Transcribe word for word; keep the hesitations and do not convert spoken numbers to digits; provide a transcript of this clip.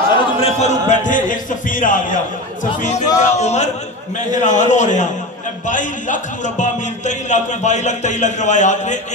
हज़रत उमर फारूक बैठे, एक सफीर आ गया। सफीर ने कहा, उमर, मैं हैरान हो रहा, बाई लाख मुरब्बा मील, तेई लाख, बाई लाख तेई लाख रवायात ने।